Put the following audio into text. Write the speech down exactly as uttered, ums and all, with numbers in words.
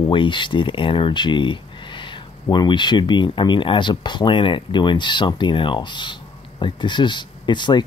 Wasted energy when we should be, I mean, as a planet, doing something else. Like, this is, it's like